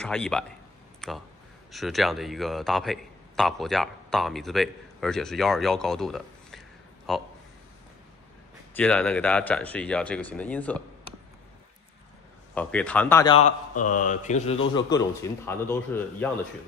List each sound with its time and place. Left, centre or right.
0.0 s a man's voice: centre
8.7 s a man's voice: centre
12.5 s speech: centre; by 14.6 s left
14.8 s a man's voice: centre